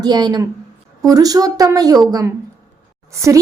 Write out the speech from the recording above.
అధ్యయనం. పురుషోత్తమ యోగం. శ్రీ.